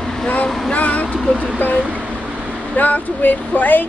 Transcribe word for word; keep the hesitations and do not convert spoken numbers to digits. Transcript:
Now, now I have to go to the bank. Now I have to wait for eight.